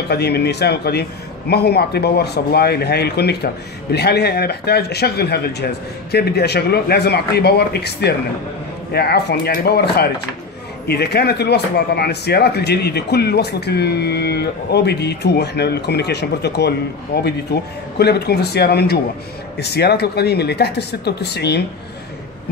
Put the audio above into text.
القديم، النيسان القديم، ما هو معطي power supply لهي ال connector. بالحالة هاي أنا بحتاج اشغل هذا الجهاز. كيف بدي اشغله؟ لازم اعطيه power external، يعني عفوا يعني power خارجي. إذا كانت الوصلة، طبعا السيارات الجديدة كل وصله ال OBD 2، إحنا ال communication protocol OBD 2 كلها بتكون في السيارة من جوا. السيارات القديمة اللي تحت ال 96.